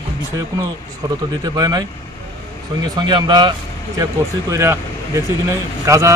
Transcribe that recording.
বিষয়ে কোনো সদস্য দিতে পারে নাই। সঙ্গে সঙ্গে আমরা চেক করছি, কইরা দেখছি এখানে গাঁজা।